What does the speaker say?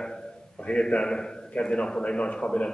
A héten, keddi napon egy nagy kabinet.